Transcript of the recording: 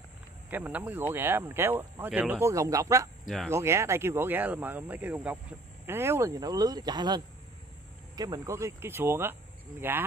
Cái mình nắm cái gỗ ghẻ mình kéo nó trên nó có gồng gọc đó. Gỗ ghẻ đây kêu gỗ ghẻ là mà mấy cái gồng gọc kéo lên thì nó lưới nó chạy lên. Cái mình có cái xuồng á, mình gạ.